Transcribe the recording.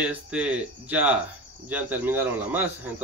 Ya terminaron la masa.